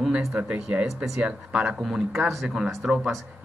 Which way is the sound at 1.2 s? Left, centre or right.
Centre.